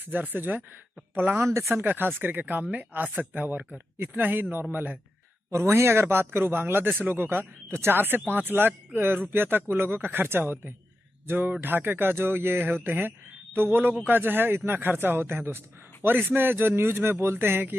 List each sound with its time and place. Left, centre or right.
0.3 s a man's voice: right
5.5 s a man's voice: right